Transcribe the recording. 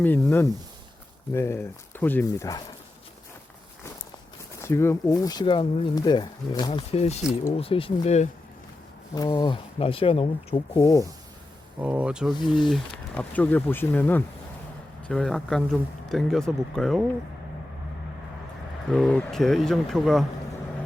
있는 토지입니다. 지금 오후 시간인데 한 3시, 오후 3시인데 날씨가 너무 좋고 저기 앞쪽에 보시면은 제가 약간 좀 당겨서 볼까요? 이렇게 이정표가.